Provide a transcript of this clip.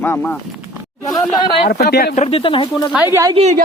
अरे पण ट्रॅक्टर देत नाही कोणाचं. आहे की, आहे की.